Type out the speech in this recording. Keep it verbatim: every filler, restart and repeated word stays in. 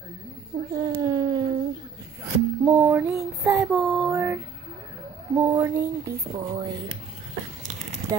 Mm. Morning, Cyborg. Morning, Beast Boy.